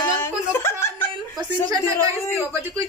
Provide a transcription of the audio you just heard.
Nangkon og channel. Pasensya na guys, kay wa pa jud ko'y.